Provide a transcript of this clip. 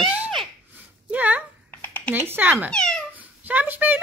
Ja. Nee, samen. Samen spelen.